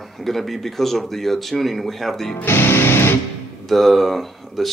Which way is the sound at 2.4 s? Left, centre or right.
Left.